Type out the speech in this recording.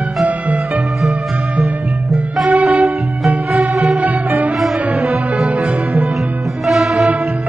(no speech)